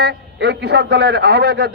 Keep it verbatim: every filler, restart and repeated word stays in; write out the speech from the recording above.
এই কৃষক দলের আহ্বায়কের।